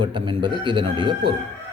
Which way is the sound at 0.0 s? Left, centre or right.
Centre.